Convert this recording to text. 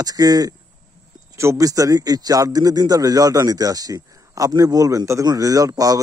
আজকে 24 তারিখ, এই 4 দিনের দিন তার রেজাল্টটা নিতে আসছি। আপনি বলবেন তাতে কোনো রেজাল্ট পাওয়া।